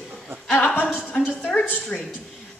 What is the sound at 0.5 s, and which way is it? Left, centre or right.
Speech, left.